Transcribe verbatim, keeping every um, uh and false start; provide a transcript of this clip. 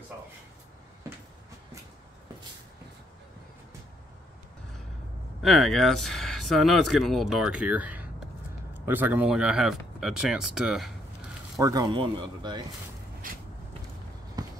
Off. Alright guys, so I know it's getting a little dark here. Looks like I'm only gonna have a chance to work on one wheel today.